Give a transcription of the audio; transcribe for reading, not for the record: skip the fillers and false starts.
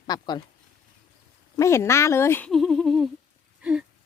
ปรับก่อน ไม่เห็นหน้าเลย